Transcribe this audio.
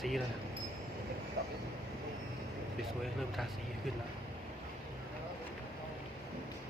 สีแล้วนะ สวยๆเริ่มทาสีขึ้นแล้ว